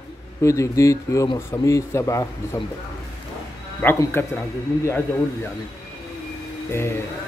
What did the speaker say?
فيديو جديد في يوم الخميس 7 ديسمبر. معاكم كابتن عزيز مندي. عايز أقول يعني.